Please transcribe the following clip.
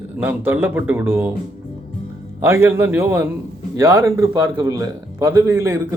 நாம் தள்ளப்பட்டு விடுவோம். ஆகையால் தான் யோவான் யார் என்று பார்க்கவில்லை, பதவியில் இருக்கிற.